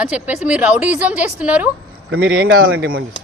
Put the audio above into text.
అని చెప్పేసి మీరు రౌడీయిజం చేస్తున్నారు. ఇప్పుడు మీరు ఏం కావాలండి ముందు?